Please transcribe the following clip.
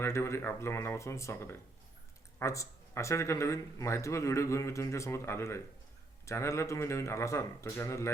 मराठीमध्ये आपलं मनापासून स्वागत आहे. आज अशाच एका नवीन माहितीपर व्हिडिओ घेऊन मी तुमच्यासोबत आलेलो आहे. चॅनलला तुम्ही नवीन आला असाल तर चॅनल लाईक.